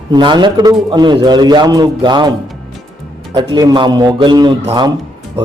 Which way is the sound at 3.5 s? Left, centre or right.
Centre.